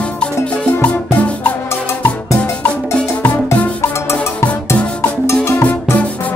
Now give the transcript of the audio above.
(no speech)